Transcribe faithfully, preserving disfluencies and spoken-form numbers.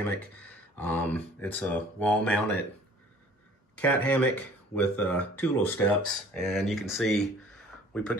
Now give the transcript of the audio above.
Hammock. Um, it's a wall-mounted cat hammock with uh, two little steps, and you can see we put